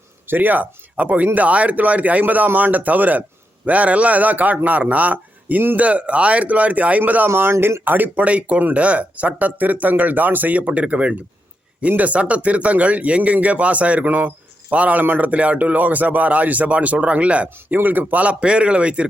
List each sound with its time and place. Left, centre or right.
0.3 s speech: right
7.3 s speech: right
7.9 s speech: right
17.7 s speech: right